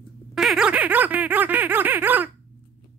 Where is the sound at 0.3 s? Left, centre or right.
Centre.